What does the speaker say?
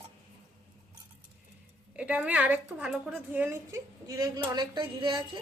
এটা আমি আরেকটু ভালো করে ধুয়ে নিচ্ছি, জিরেগুলো অনেকটাই জিরে আছে।